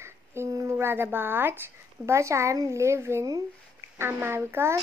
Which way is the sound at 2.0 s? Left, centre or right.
Right.